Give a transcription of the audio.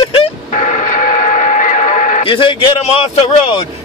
You say get them off the road.